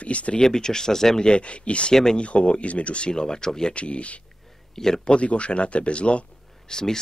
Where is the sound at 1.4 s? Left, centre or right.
Left.